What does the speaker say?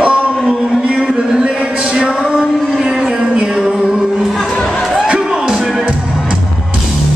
Oral mutilation. Come on, baby.